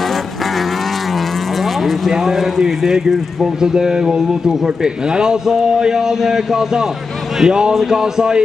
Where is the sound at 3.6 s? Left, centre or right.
Centre.